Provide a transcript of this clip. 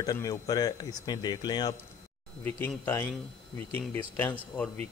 Button में ऊपर है, इसमें देख लें आप। Wicking time, wicking distance और।